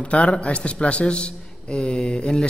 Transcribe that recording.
Optar a aquestes places en les